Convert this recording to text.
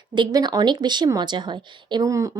দেখবেন অনেক বেশি মজা হয় এবং।